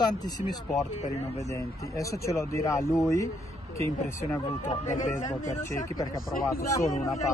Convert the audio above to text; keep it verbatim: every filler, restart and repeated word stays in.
Tantissimi sport per i non vedenti. Adesso ce lo dirà lui che impressione ha avuto del baseball per ciechi, perché ha provato solo una parte.